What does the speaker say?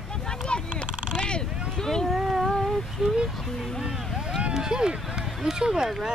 We should wear red.